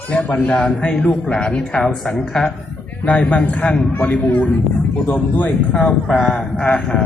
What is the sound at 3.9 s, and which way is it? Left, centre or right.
Speech, left.